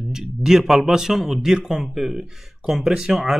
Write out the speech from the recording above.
دير palpation ودير compression.